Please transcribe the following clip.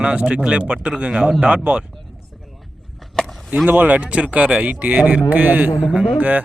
ஸ்ட்ரிக்லேயே பட்டிருக்குங்க. Dot ball. இந்த பால் அடிச்சிருக்காரு, height ஏறி இருக்கு அங்கே.